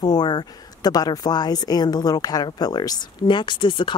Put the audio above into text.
For the butterflies and the little caterpillars. Next is the